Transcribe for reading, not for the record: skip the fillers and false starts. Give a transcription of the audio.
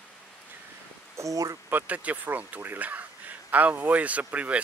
Cur pe toate fronturile. Am voie să privesc.